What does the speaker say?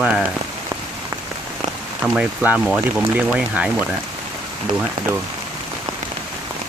ว่า ทำไมปลาหมอที่ผมเลี้ยงไว้หายหมดฮะ ดูฮะดู